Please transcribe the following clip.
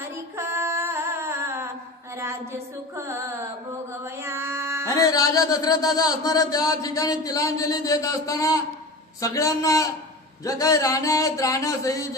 हरिख राज्य सुख भोगवया. आणि राजा दशरथाचा असणारा त्या ठिकाणी तिलांजली देत असताना सगळ्यांना जे काही राण्या आहेत, राण्यासहित.